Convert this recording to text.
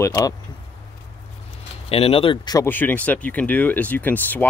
It up. And another troubleshooting step you can do is you can swap.